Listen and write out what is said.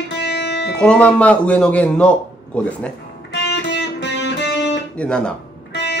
でこのまんま上の弦の5ですね。で、7。